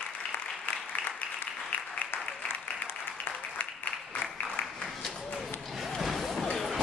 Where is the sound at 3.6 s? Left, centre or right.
Left.